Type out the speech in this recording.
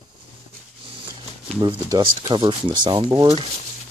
Remove the dust cover from the soundboard.